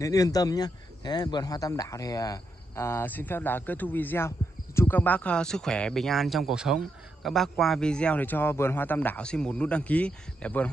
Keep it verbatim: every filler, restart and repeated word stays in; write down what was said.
Nên yên tâm nhé. Thế vườn hoa Tam Đảo thì à, xin phép là kết thúc video. Chúc các bác uh, sức khỏe bình an trong cuộc sống. Các bác qua video thì cho vườn hoa Tam Đảo xin một nút đăng ký để vườn.